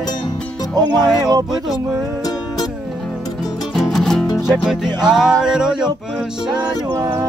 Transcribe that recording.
og̃uahẽvo pytũmby. Che pyti'áre rojopy che añuã.